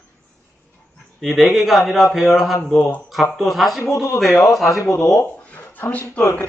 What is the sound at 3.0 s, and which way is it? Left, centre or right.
Speech, centre.